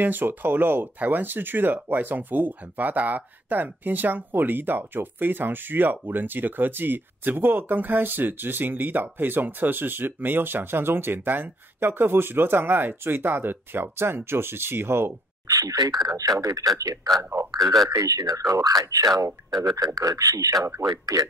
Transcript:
所透露，台湾市区的外送服务很发达，但偏乡或离岛就非常需要无人机的科技。只不过刚开始执行离岛配送测试时，没有想象中简单，要克服许多障碍，最大的挑战就是气候。起飞可能相对比较简单哦，可是在飞行的时候，海象那个整个气象是会变。